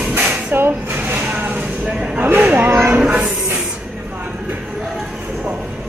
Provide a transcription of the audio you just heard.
So, I want.